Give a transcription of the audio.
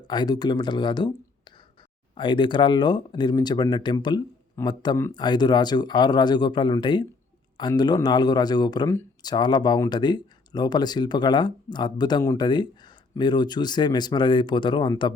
5 కిలోమీటర్లు కాదు, 5 ఎకరాల్లో నిర్మించబడిన టెంపుల్. మొత్తం 6 రాజగోపురాలు ఉంటాయి. అందులో నాలుగో రాజగోపురం చాలా బాగుంటుంది. లోపల శిల్పకళ అద్భుతంగా ఉంటుంది. మీరు చూస్తే మెస్మరైజ్ అయిపోతారు, అంత.